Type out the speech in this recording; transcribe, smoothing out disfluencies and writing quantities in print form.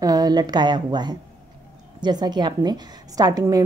लटकाया हुआ है, जैसा कि आपने स्टार्टिंग में।